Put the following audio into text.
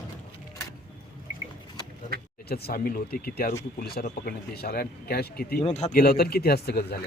त्याच्यात सामील होते, किती आरोपी पोलिसांना पकडण्यात यश आलं आणि कॅश किती गेला होता आणि किती हस्तगत झाले?